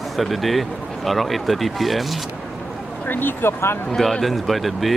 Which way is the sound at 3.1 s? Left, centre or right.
Left.